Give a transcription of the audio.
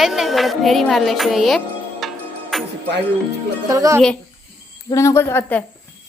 नाही पडत फेरी मारल्याशिवाय ये. चल ग, ये इकडे नको आता.